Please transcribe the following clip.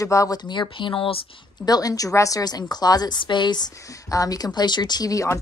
Above with mirror panels, built-in dressers and closet space. You can place your TV on